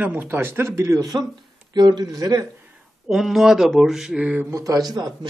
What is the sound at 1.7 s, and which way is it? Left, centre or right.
Speech, right.